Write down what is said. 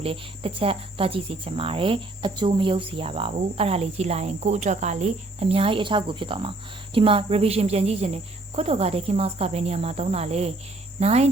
လေတစ်ချက်သွားကြည့်စီချင်ပါတယ်အကျိုးမယုတ်စီရပါဘူး။အဲ့ဒါလေးကြည့်လိုက်ရင်ကိုယ့်အတွက်ကလေအများကြီးအထောက်အကူဖြစ်သွားမှာ။ဒီမှာ revision ပြန်ကြည့်ချင်တယ်ことができますကဘယ်နေရာမှာသုံးတာလဲ။ 9။